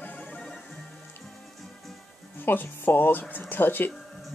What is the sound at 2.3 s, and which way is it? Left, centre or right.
Speech, left.